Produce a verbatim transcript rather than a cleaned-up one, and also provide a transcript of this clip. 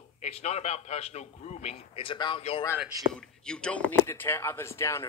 It's not about personal grooming, it's about your attitude. You don't need to tear others down.